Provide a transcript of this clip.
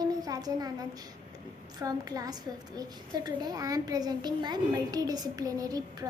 Name is Rajan Anand from class 5th B. So today I am presenting my multidisciplinary